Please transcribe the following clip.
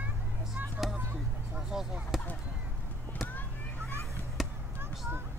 足使わなくていいから。そうそうそうそうそうそう。して。